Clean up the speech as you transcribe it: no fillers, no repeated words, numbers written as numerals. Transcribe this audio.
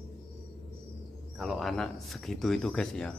Kalau anak segitu itu guys ya.